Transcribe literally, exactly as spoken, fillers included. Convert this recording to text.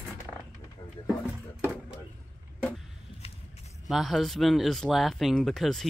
Here comes the hot stuff on the boat. My husband is laughing because he